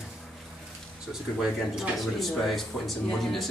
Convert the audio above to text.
So it's a good way again, just getting rid of space, putting some muddiness.